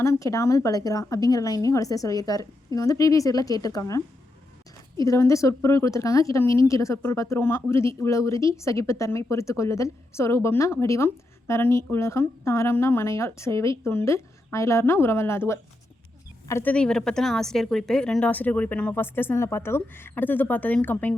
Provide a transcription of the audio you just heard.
மானம் கெடாமல் பழகிறான் அப்படிங்கிற லைனையும் கடைசியாக சொல்லியிருக்காரு. இது வந்து ப்ரீவியஸ் இயரில் கேட்டிருக்காங்க. இதில் வந்து சொற்பொருள் கொடுத்துருக்காங்க. கீழே மீனிங், கீழே சொற்பொருள் பார்த்துருவோமா? உறுதி, உள உறுதி, சகிப்புத்தன்மை, பொறுத்து கொள்ளுதல். சொரூபம்னா வடிவம், தரணி உலகம், தாரம்னா மனையால், சேவை தொண்டு, அயலார்னா உறவல்லாதவர். அடுத்தது இவரை பற்றின ஆசிரியர் குறிப்பு. ரெண்டு ஆசிரியர் குறிப்பு நம்ம ஃபஸ்ட் லெசனில் பார்த்ததும் அடுத்தது பார்த்ததையும் கம்பைன்.